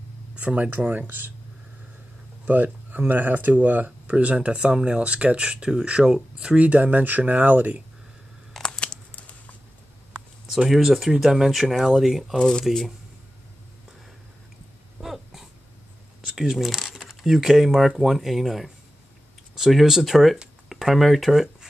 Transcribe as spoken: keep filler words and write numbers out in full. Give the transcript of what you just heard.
For my drawings. But I'm gonna have to uh, present a thumbnail sketch to show three-dimensionality. So here's a three-dimensionality of the, excuse me, U K Mark one A nine. So here's the turret, the primary turret.